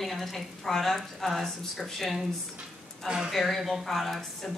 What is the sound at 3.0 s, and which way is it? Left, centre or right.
Speech, centre.